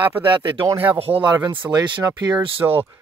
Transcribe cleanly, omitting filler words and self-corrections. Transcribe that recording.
Top of that, they don't have a whole lot of insulation up here, so